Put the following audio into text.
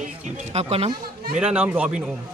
आपका नाम? मेरा नाम रॉबिन ओम।